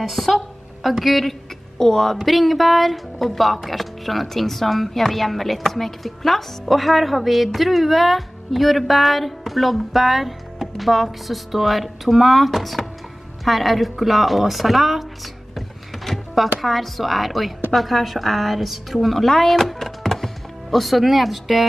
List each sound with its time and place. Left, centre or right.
0.0 s speech: centre
1.8 s speech: centre
2.2 s speech: centre
15.5 s power windows: centre
16.6 s speech: centre